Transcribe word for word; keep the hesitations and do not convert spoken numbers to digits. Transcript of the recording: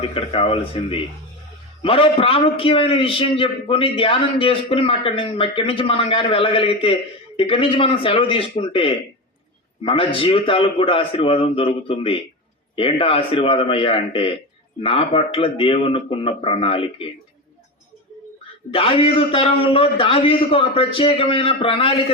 ఇక్కడ కావాల్సింది. మరో ప్రాముఖ్యమైన విషయం చెప్పుకుని, ధ్యానం చేసుకుని అక్కడి నుంచి ఇక్కడి నుంచి మనం కానీ వెళ్ళగలిగితే, ఇక్కడి నుంచి మనం సెలవు తీసుకుంటే మన జీవితాలకు కూడా ఆశీర్వాదం దొరుకుతుంది. ఏంటా ఆశీర్వాదం అయ్యా అంటే, నా పట్ల దేవునికున్న ప్రణాళిక ఏంటి? దావీదు తరంలో దావీదుకు ఒక ప్రత్యేకమైన ప్రణాళిక.